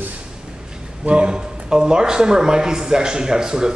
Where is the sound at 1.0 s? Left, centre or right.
Right.